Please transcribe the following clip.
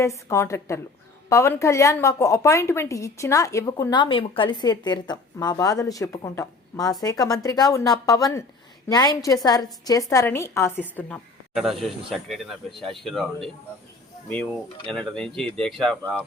కాంట్రాక్టర్లు. పవన్ కళ్యాణ్ మాకు అపాయింట్మెంట్ ఇచ్చినా ఇవ్వకున్నా మేము కలిసే తీరుతాం. మా బాధలు చెప్పుకుంటాం. మా శాఖ మంత్రిగా ఉన్న పవన్ న్యాయం చేస్తారని ఆశిస్తున్నాం. అసోసియేషన్ సెక్రటరీ, నా పేరు శాస్త్రిరావు అండి. మేము నిన్నటి నుంచి దీక్ష.